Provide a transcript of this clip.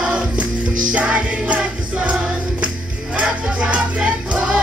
Shining like the sun, at the trumpet call.